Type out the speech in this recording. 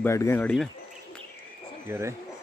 बैठ गए गाड़ी में, ये रहे।